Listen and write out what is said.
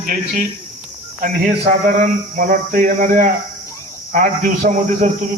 घ्यायची आणि हे साधारण मला वाटतं येणाऱ्या 8 दिवसामध्ये जर तुम्ही.